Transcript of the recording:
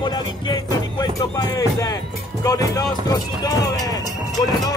La ricchezza di questo paese con il nostro sudore, con la nostra.